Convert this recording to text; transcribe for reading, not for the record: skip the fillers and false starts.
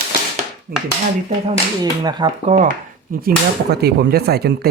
1.5 ลิตรได้เท่านี้เองนะครับ ก็จริงๆแล้วปกติผมจะใส่จนเต็ม